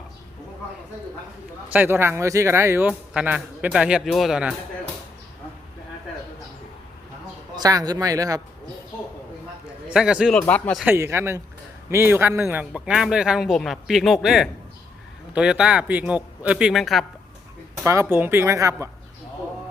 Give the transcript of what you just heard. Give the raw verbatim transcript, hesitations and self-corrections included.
ผมก็ใส่อยู่ทางที่ ใส่ตัวถังไว้ซี่ก็ได้อยู่คันนะเป็นตาเฮ็ดอยู่ตัวนะ สร้างขึ้นใหม่เลยครับ สร้างก็ซื้อรถบัสมาใส่อีกคันหนึ่งมีอยู่คันหนึ่งนะบักงามเลยคันของผมนะปีกนกเด้โตโยต้าปีกนกเออปีกแมงขับฝากระโปรงปีกแมงขับอ่ะ อ๋อ